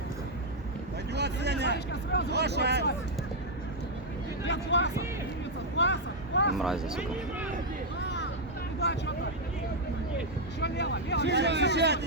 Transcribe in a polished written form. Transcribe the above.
Пойдет, Сеня. Леша. Мрази, сука. Встречать.